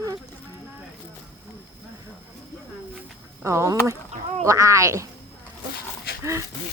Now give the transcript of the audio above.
อ๋อ วาย